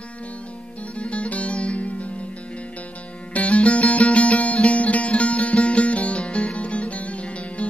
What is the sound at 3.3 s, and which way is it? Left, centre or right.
Music, left.